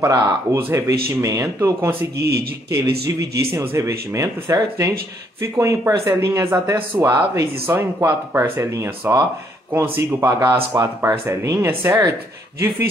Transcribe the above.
Comprar os revestimentos, consegui que eles dividissem os revestimentos, certo, gente? Ficou em parcelinhas até suaves e só em 4 parcelinhas só. Consigo pagar as 4 parcelinhas, certo? Difícil.